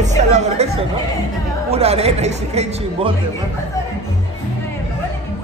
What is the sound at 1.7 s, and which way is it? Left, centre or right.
Speech, centre.